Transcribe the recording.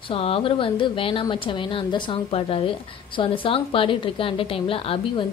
So அவர் வந்து வேணாம் மச்சான் வேணாம் அந்த சாங் பாடுறாரு. ஸோ அந்த சாங் பாடிட்டு இருக்க அந்த டைமில் அபி வந்து